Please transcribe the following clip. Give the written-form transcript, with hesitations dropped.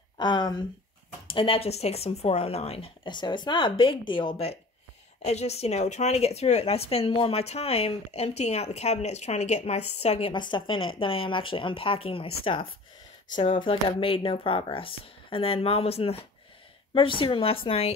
And that just takes some 409. So it's not a big deal, but it's just, you know, trying to get through it. And I spend more of my time emptying out the cabinets, trying to get my, so I can get my stuff in it than I am actually unpacking my stuff. So I feel like I've made no progress. And then Mom was in the emergency room last night.